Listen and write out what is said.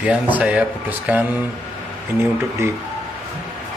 Kemudian saya putuskan ini untuk di.